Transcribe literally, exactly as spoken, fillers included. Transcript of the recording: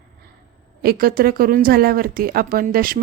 एकत्र करून झाल्यावरती आपण दशमी.